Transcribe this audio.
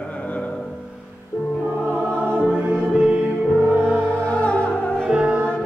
All will be well.